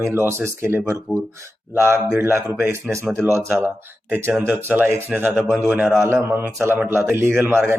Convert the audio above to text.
मी losses केले भरपूर, लाख 1.5 लाख रुपये एक्सनेसमध्ये लॉस झाला. त्याच्यानंतर चला, एक्सनेस आता बंद होणार आलं, मग चला म्हटलं आता लिगल मार्गाने.